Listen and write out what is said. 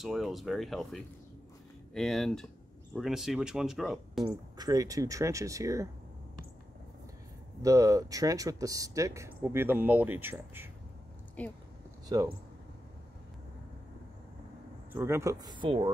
Soil is very healthy, and we're going to see which ones grow. Create two trenches here. The trench with the stick will be the moldy trench. Ew. So we're going to put four.